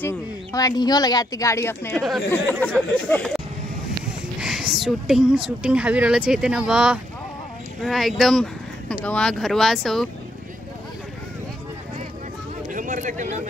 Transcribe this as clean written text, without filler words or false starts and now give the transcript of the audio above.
हमरा ढियो लगा गाड़ी अपने। शूटिंग हाबी रहल छै तेना बा पूरा एकदम गाँव घरवा सब।